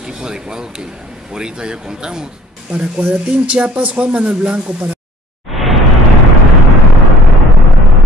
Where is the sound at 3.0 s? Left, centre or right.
Right.